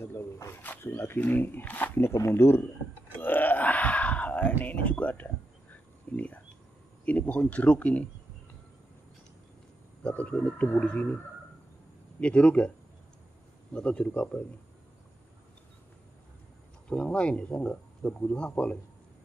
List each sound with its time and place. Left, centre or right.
0.0 s snake: left
0.9 s speech: left
2.0 s speech: left
3.2 s wail: left
7.1 s speech: left
10.0 s speech: centre
12.2 s speech: centre
13.7 s speech: centre
16.9 s speech: centre